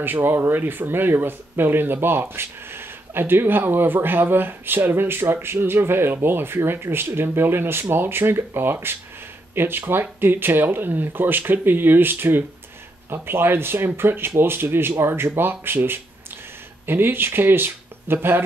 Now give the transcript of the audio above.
Are already familiar with building the box. I do, however, have a set of instructions available if you're interested in building a small trinket box. It's quite detailed and, of course, could be used to apply the same principles to these larger boxes. In each case, the pattern